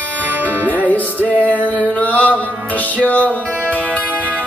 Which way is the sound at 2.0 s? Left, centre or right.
Left.